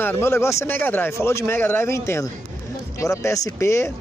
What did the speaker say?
Nada. Meu negócio é Mega Drive. Falou de Mega Drive, eu entendo. Agora PSP.